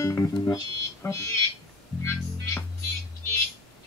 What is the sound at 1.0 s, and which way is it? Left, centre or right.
Fire alarm, left.